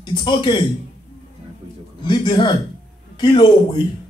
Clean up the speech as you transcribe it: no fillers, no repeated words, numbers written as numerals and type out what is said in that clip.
It's okay. Leave the earth. Kí ló wí?